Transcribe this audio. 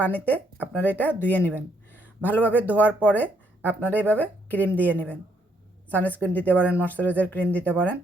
পানিতে আপনারা এটা ধুয়ে নেবেন। ভালোভাবে ধোয়ার পরে আপনারা এভাবে ক্রিম দিয়ে নেবেন। সানস্ক্রিন দিতে পারেন, ময়শ্চারাইজার ক্রিম দিতে পারেন।